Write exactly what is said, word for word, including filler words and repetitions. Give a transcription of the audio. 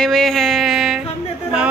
हुए हैं।